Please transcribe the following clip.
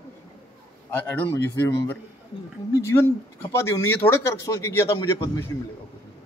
I don't know if you remember. उन्होंने जीवन खपा दिया, उन्होंने ये थोड़े कर सोच के किया था मुझे पद्मश्री मिलेगा।